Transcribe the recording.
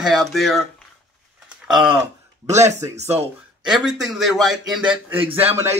Have their blessing. So everything that they write in that examination.